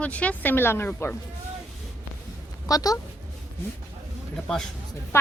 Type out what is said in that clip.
হচ্ছে semi long এর উপর। কত? এটা 500।